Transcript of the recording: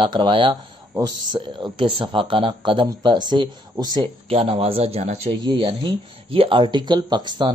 करवाया, उस के सफ़ाकाना कदम पर से उसे क्या नवाजा जाना चाहिए या नहीं। ये आर्टिकल पाकिस्तान।